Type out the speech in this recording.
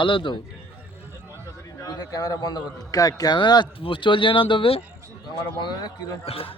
ভালো তো। ক্যামেরা বন্ধ কর। ক্যামেরা চলছে না তবে। ক্যামেরা বন্ধ করে কিরকম।